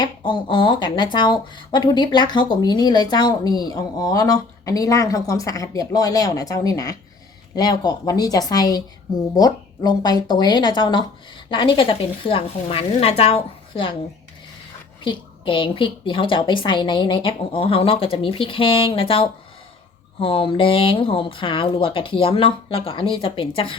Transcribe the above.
บอ่องออกั๋นนะเจ้า วัตถุดิบหลักเฮาก็มีนี่เลยเจ้า นี่อ่องออเนาะ อันนี้ล้างทำความสะอาดเรียบร้อยแล้วนะเจ้านี่นะ แล้วก็วันนี้จะใส่หมูบดลงไปตวยนะเจ้าเนาะ แล้วอันนี้ก็จะเป๋นเครื่องของมันนะเจ้า เครื่องพริกแก๋ง พริกตี้เฮาจะเอาไปใส่ในแอ๊บอ่องออเฮาเนาะ ก็จะมีพริกแห้งนะเจ้า หอมแดง หอมขาว หรือว่ากระเทียมเนาะ แล้วก็อันนี้จะเป๋นจะไ